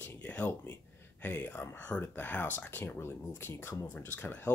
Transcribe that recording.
Can you help me? Hey, I'm hurt at the house. I can't really move. Can you come over and just kind of help?